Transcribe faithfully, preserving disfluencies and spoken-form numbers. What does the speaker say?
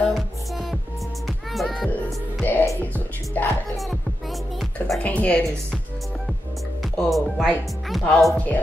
Because that is what you gotta do. Because I can't have this uh, white ball cap.